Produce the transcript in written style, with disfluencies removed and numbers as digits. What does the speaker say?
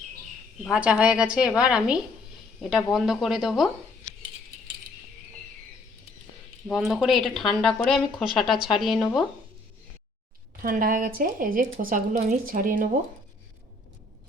ভাজা হয়ে গেছে, এবার আমি এটা বন্ধ করে দেবো। বন্ধ করে এটা ঠান্ডা করে আমি খোসাটা ছাড়িয়ে নেব। ঠান্ডা হয়ে গেছে, এই যে খোসাগুলো আমি ছাড়িয়ে নেব।